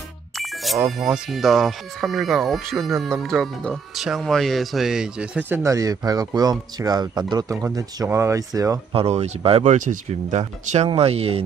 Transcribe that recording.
아, 반갑습니다. 3일간 9시간 잔 남자입니다. 치앙마이에서의 이제 셋째 날이 밝았고요. 제가 만들었던 컨텐츠 중 하나가 있어요. 바로 이제 말벌 채집입니다. 치앙마이에